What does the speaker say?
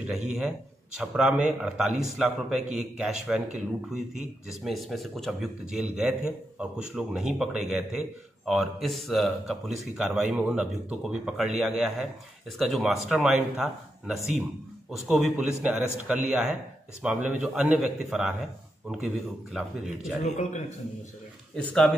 रही है। छपरा में 48 लाख रुपए की एक कैश वैन की लूट हुई थी, जिसमें इसमें से कुछ अभियुक्त जेल गए थे और कुछ लोग नहीं पकड़े गए थे और इस का पुलिस की कार्रवाई में उन अभियुक्तों को भी पकड़ लिया गया है। इसका जो मास्टरमाइंड था नसीम, उसको भी पुलिस ने अरेस्ट कर लिया है। इस मामले में जो अन्य व्यक्ति फरार है उनके भी खिलाफ भी रेड जारी है। लोकल कनेक्शन है सर। इसका भी।